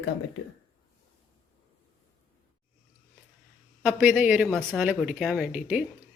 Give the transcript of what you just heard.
പറ്റും. അപ്പോൾ ഇത് ഈ ഒരു മസാല പൊടിക്കാൻ വേണ്ടിയിട്ട്